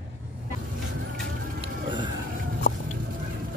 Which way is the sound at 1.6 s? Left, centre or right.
Centre.